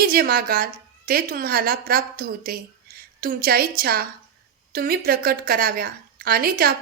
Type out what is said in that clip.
जे मागाल ते तुम्हाला प्राप्त होते. तुमच्या इच्छा तुम्ही प्रकट कराव्या आणि त्या.